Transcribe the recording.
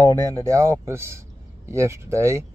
Called into the office yesterday.